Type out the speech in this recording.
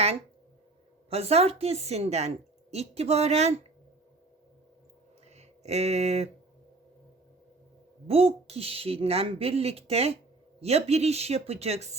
Pazartesinden itibaren bu kişiyle birlikte ya bir iş yapacaksın.